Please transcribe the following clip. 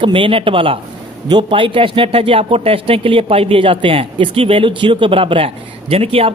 Main net वाला जो पाई test net है जी, आपको टेस्टिंग के लिए पाई दिए जाते हैं, इसकी वैल्यू 0 के बराबर है, यानी कि आप।